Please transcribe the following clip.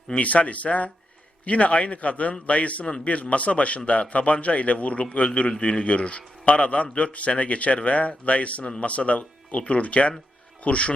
Misal ise yine aynı kadın dayısının bir masa başında tabanca ile vurulup öldürüldüğünü görür. Aradan 4 sene geçer ve dayısının masada otururken kurşun